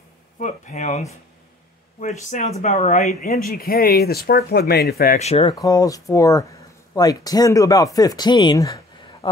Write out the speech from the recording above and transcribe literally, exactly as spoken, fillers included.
Foot-pounds, which sounds about right. N G K, the spark plug manufacturer, calls for like ten to about fifteen.